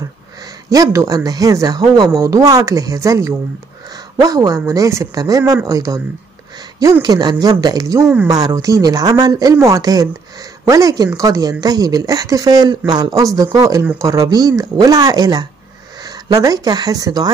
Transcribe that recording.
يبدو أن هذا هو موضوعك لهذا اليوم، وهو مناسب تماما أيضا. يمكن أن يبدأ اليوم مع روتين العمل المعتاد، ولكن قد ينتهي بالاحتفال مع الأصدقاء المقربين والعائلة. لديك حس دعاء.